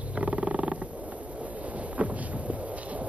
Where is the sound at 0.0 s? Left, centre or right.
Right.